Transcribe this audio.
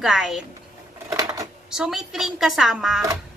Guide. So, may 3 kasama.